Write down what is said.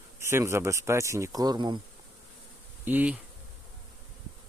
Всім забезпечені кормом і.